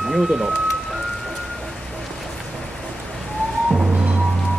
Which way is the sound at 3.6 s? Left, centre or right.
Centre.